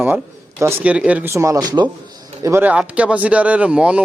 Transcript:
আমার। তো আজকে এর কিছু মাল আসলো। এবারে 8 ক্যাপাসিটারের মনো।